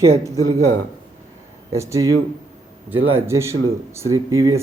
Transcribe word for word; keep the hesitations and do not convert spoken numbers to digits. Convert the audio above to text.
ముఖ్య అతిథులుగా ఎస్టియు జిల్లా అధ్యక్షులు శ్రీ పివిఎస్.